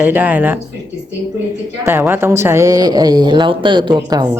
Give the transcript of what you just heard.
ได้แล้ว แต่ว่าต้องใช้ไอ้เราเตอร์ตัวเก่า